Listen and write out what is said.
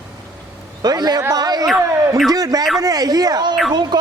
เฮ้ยเร็วไป มึงยืดแมสปะเนี่ยไอ้เหี้ย ภูมิ